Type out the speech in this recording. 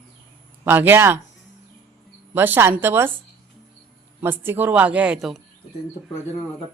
वाघ्या, बस, शांत बस. मस्तीखोर वाघ्या आहे तो. तर त्यांचं प्रजनन आता.